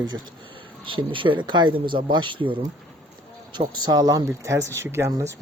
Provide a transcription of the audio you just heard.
Mevcut. Şimdi şöyle kaydımıza başlıyorum. Çok sağlam bir ters ışık yalnız.